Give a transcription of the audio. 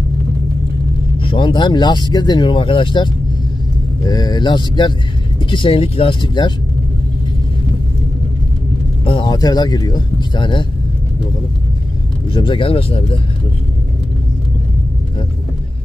Şu anda hem lastikleri deniyorum arkadaşlar. Lastikler 2 senelik lastikler. ATV'ler geliyor. 2 tane. Dur bakalım. Üzerimize gelmesin abi de. Dur.